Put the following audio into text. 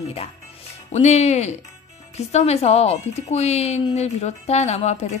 오늘 빗썸에서 비트코인을 비롯한 암호화폐들.